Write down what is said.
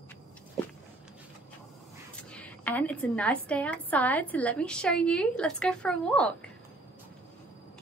And it's a nice day outside, so let me show you. Let's go for a walk.